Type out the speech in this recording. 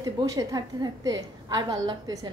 বসে থাকতে থাকতে আর ভালো লাগতেছে না।